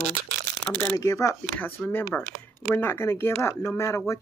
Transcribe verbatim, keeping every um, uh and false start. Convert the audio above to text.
I'm gonna give up, because remember, we're not gonna give up no matter what.